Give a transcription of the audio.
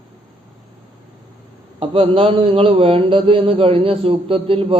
അപ്പോൾ എന്താണ് നിങ്ങൾ വേണ്ടത് എന്ന് കഴിഞ്ഞ സൂക്തത്തിൽ.